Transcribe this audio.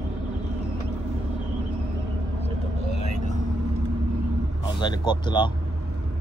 Você tá doido. Olha os helicópteros lá.